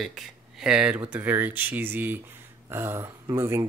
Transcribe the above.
Head with the very cheesy moving.